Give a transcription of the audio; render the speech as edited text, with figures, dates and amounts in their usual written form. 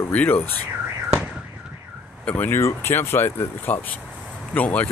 Doritos at my new campsite that the cops don't like.